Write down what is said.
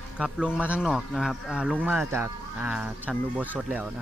ครับลงมาทางนอกนะครับลงมาจาก ชั้นอุโบสถแล้วนะ